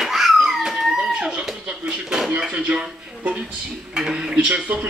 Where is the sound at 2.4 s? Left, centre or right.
Right.